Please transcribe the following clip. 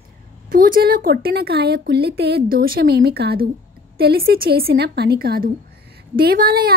పూజలో కొట్టిన కాయ కుళ్ళితే దోషమేమి కాదు, తెలిసి చేసిన పని కాదు. దేవాలయ.